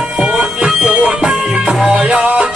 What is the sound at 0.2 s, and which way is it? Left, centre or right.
Music, centre.